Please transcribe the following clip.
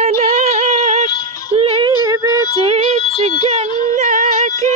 لك اللي بتتجنى.